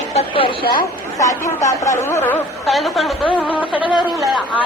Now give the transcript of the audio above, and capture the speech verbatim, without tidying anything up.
ಇಪ್ಪತ್ತು ವರ್ಷ, ಸಾಕಿನ್ ಕಾತ್ರಾಳ್. ಇವರು ಕಳೆದುಕೊಂಡಿದ್ದು ನಿಮ್ಮ ಕಡೆದವರು ಇಲ್ಲ.